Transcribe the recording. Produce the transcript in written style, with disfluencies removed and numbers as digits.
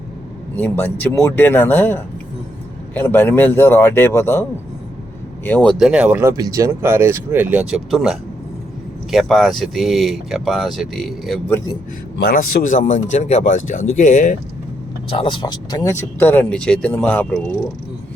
నీ మంచి మూడ్డే నాన్న, కానీ బండి మీద వెళ్తే రాడ్ అయిపోతాం, ఏం వద్దని ఎవరినో పిలిచాను, కారు వేసుకుని వెళ్ళాం. చెప్తున్నా, capacity, capacity, everything మనస్సుకు సంబంధించిన కెపాసిటీ. అందుకే చాలా స్పష్టంగా చెప్తారండి చైతన్య మహాప్రభు.